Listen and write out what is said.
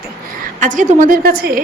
আজকে তোমাদের কাছে।